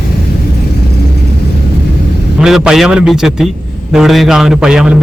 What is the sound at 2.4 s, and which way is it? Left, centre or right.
A man's voice, centre.